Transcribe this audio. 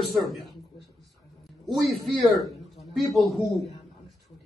Serbia. We fear people who